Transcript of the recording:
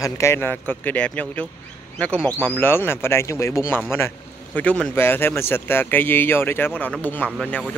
Hình cây là cực kỳ đẹp nha cô chú. Nó có một mầm lớn nè và đang chuẩn bị bung mầm đó nè. Cô chú mình về có thể mình xịt cây di vô để cho nó bắt đầu nó bung mầm lên nha cô chú.